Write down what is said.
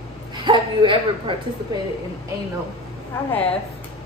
Have you ever participated in anal? I have.